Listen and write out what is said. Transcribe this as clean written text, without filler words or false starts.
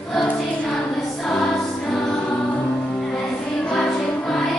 Floating on the soft snow as we watch it.